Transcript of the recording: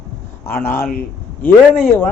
ஆனால் ஏனைய